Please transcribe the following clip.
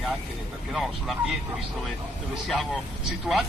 Anche, perché no, sull'ambiente, visto dove siamo situati.